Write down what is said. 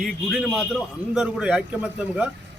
ఈ గుడిని మాత్రం అందరూ కూడా ఐక్యమత్యంగా.